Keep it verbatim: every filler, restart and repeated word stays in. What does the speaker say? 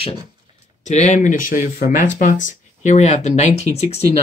Today I'm going to show you from Matchbox. Here we have the nineteen sixty-nine.